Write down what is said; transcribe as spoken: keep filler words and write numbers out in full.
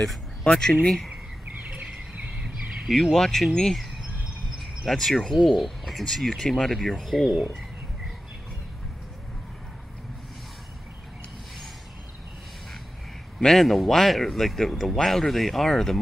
Watching me? You watching me? That's your hole. I can see you came out of your hole. Man, the wild, like the, the wilder they are, the